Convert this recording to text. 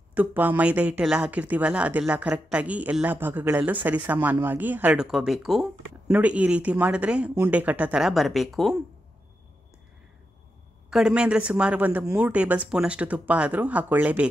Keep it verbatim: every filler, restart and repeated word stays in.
ತುಪ್ಪ, ಮೈದಾ ಹಿಟ್ಟೆಲ್ಲ ಹಾಕಿರ್ತೀವಲ್ಲ, ಅದೆಲ್ಲ ಕರೆಕ್ಟಾಗಿ ಎಲ್ಲ ಭಾಗಗಳಲ್ಲೂ ಸರಿಸಮಾನವಾಗಿ ಹರಡ್ಕೋಬೇಕು. ನೋಡಿ, ಈ ರೀತಿ ಮಾಡಿದ್ರೆ ಉಂಡೆ ಕಟ್ಟೋ ಥರ ಬರಬೇಕು. ಕಡಿಮೆ ಅಂದರೆ ಸುಮಾರು ಒಂದು ಮೂರು ಟೇಬಲ್ ಸ್ಪೂನಷ್ಟು ತುಪ್ಪ ಆದರೂ ಹಾಕ್ಕೊಳ್ಳೇಬೇಕು.